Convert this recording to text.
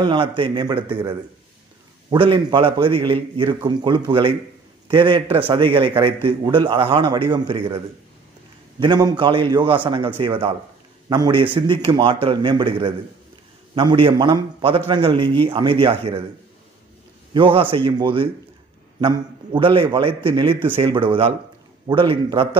நலத்தை மேம்படுத்துகிறது. உடலின் பல பகுதிகளில் இருக்கும் கொழுப்புகளை, தேவையற்ற சதைகளை கரைத்து உடல் அழகான வடிவம் பெறுகிறது. தினமும் காலையில் யோகாசனங்கள் செய்வதால் நம்முடைய சிந்திக்கும் ஆற்றல் மேம்படுகிறது. நம்முடைய மனம் பதற்றங்கள் நீங்கி அமைதியாகிறது. யோகா செய்யும் போது நம் உடலை வளைத்து நெளித்து செயல்படுவதால் உடலின் இரத்த